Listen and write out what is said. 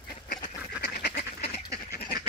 (no speech)